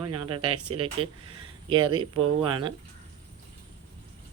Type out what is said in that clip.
ഞങ്ങളുടെ ടാക്സിയിലേക്ക് കയറി പോവുകയാണ്.